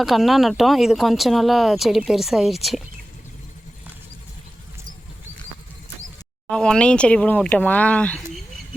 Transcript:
கண்ணா நட்டோம். இது கொஞ்சம் நல்லா செடி பெருசாகிருச்சு. ஒன்னையும் செடி பிடுங்க விட்டோமா?